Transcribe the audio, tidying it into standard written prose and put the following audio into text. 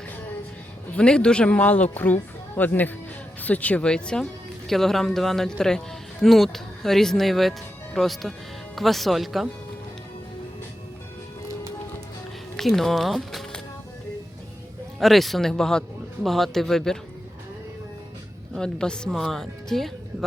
В них дуже мало круп, в них сочевиця, кілограм 2,03, нут, різний вид, просто квасолька, кіноа. Рис у них багатий вибір. От басматі.